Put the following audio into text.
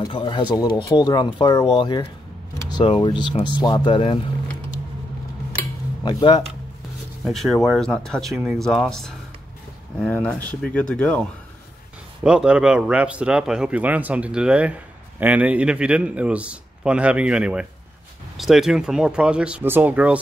My car has a little holder on the firewall here, so we're just going to slot that in like that. Make sure your wire is not touching the exhaust, and that should be good to go. That about wraps it up. I hope you learned something today, and even if you didn't, it was fun having you anyway. Stay tuned for more projects. This old girl's